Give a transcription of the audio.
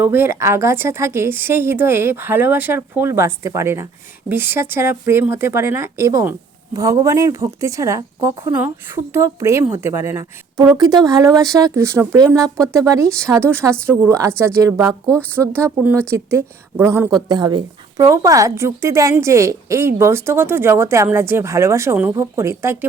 লোভের আগাছা থাকে সেই হৃদয়ে ভালোবাসার ফুল বাঁচতে পারে না। বিশ্বাস ছাড়া প্রেম হতে পারে না এবং ভগবানের ভক্তি ছাড়া কখনো শুদ্ধ প্রেম হতে পারে না। প্রকৃত ভালোবাসা কৃষ্ণ প্রেম লাভ করতে পারি সাধু শাস্ত্রগুরু আচার্যের বাক্য শ্রদ্ধাপূর্ণ চিত্তে গ্রহণ করতে হবে। প্রভুপাদ যুক্তি দেন যে এই বস্তুগত জগতে আমরা যে ভালোবাসা অনুভব করি তা একটি